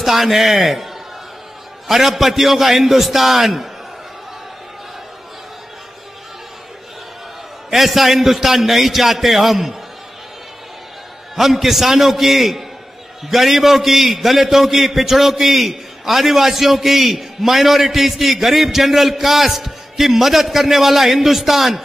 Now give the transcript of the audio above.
हिंदुस्तान है, अरबपतियों का हिंदुस्तान। ऐसा हिंदुस्तान नहीं चाहते हम। हम किसानों की, गरीबों की, दलितों की, पिछड़ों की, आदिवासियों की, माइनॉरिटीज की, गरीब जनरल कास्ट की मदद करने वाला हिंदुस्तान।